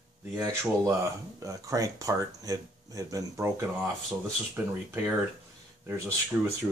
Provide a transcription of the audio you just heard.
The actual crank part had been broken off, so this has been repaired. There's a screw through.